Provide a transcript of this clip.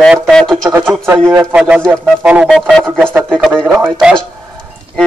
Tehát, hogy csak a cuccaiért, vagy azért, mert valóban felfüggesztették a végrehajtást.